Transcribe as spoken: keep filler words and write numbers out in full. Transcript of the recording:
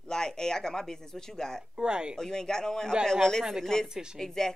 Like, hey, I got my business. What you got? Right. Oh, you ain't got no one? Okay, well, You gotta have friendly listen, listen. competition. Exactly.